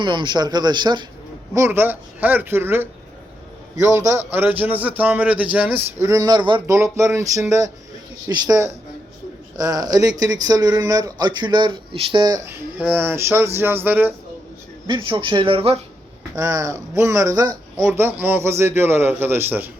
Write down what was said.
Olmuyormuş arkadaşlar. Burada her türlü yolda aracınızı tamir edeceğiniz ürünler var. Dolapların içinde işte elektriksel ürünler, aküler, işte şarj cihazları, birçok şeyler var. Bunları da orada muhafaza ediyorlar arkadaşlar.